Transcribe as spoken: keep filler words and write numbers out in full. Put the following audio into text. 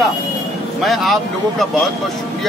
मैं आप लोगों का बहुत बहुत शुक्रिया।